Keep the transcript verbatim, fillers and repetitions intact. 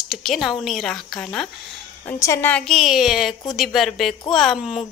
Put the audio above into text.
ಅಷ್ಟಕ್ಕೆ ನಾವು ನೀರು ಹಾಕೋಣ. ಚೆನ್ನಾಗಿ ಕುದಿ ಬರಬೇಕು. ಆ.